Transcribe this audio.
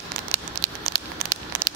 (no speech)